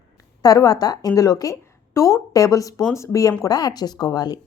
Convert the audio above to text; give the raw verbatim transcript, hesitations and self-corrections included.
తరువాత ఇందులోకి two table spoons బియ్యం కూడా యాడ్ చేసుకోవాలి.